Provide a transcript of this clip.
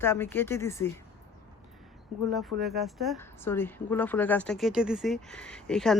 আমি কেটে দিছি গোলাপ ফুলের গাছটা, সরি গোলাপ ফুলের গাছটা কেটে দিছি। এখান।